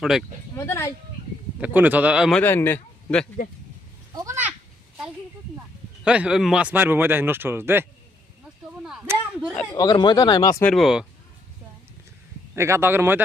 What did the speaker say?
ওটা ময়দা নাই। কোনে থদা ময়দা নে দে। হবো না, কালকে না। এই মাছ মারবো, ময়দা নষ্ট হলো দে। নষ্ট হবো না। অগর ময়দা নাই, মাছ মারবো। এই গাদা অগর ময়দা।